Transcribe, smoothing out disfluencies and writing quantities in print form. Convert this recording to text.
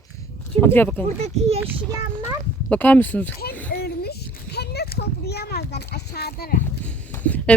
Hadi gel bakalım. Buradaki yaşayanlar Bakar mısınız? hem ölmüş hem de toplayamazlar aşağıdalar.